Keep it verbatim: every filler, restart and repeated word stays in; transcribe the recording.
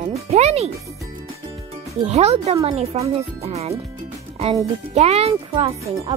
Pennies! He held the money from his hand and began crossing.